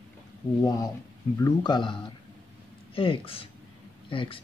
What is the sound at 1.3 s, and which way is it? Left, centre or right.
Speech, centre.